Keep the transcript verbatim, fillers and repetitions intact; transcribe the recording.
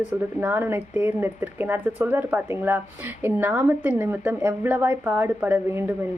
சொல்றது, நான் உன்னை தேர்ந்தெடுத்திருக்கேன். அடுத்து சொல்றாரு பார்த்தீங்களா, என் நாமத்தின் நிமித்தம் எவ்வளவாய் பாடுபட வேண்டும் என்று.